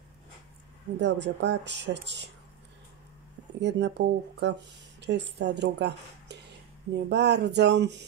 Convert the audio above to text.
Dobrze patrzeć. Jedna połówka czysta, druga nie bardzo.